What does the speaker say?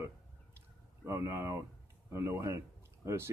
Oh, no, no hand. Let's see.